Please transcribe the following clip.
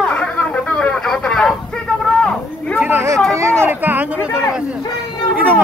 저새끼들은 뭔데 그러면 저것들은. 정치적으로 지나 통행로니까 안으로 들어가세요. 이동.